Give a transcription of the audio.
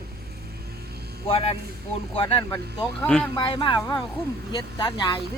กวาดอันปูนกวาดนั่นมันตกเขาแรงใบมาว่าคุ้มเฮ็ดตัดหญ้าอีก